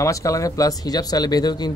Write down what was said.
নামাজ কালামে প্লাস হিজাব স্টাইলে বেঁধেও কিন্তু।